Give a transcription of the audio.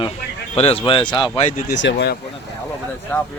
પરેશભાઈ ચા પાઈ દીધી છે ભાઈ આપણને. હાલો બધા ચા પીવા.